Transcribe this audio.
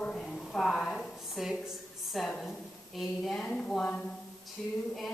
And 5, 6, 7, 8 and 1, 2 and.